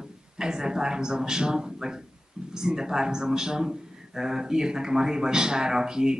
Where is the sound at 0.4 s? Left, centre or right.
Centre.